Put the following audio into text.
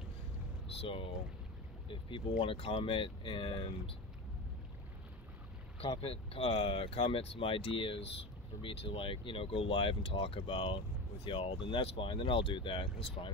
So if people want to comment and comment some ideas for me to, like, you know, go live and talk about with y'all, then that's fine. Then I'll do that. That's fine.